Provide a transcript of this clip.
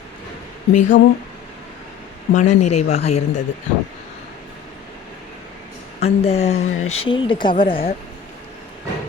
மிகவும் மனநிறைவாக இருந்தது. அந்த ஷீல்டு கவரை.